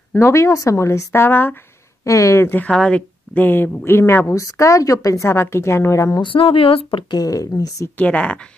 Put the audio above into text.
Novio se molestaba, dejaba de irme a buscar. Yo pensaba que ya no éramos novios porque ni siquiera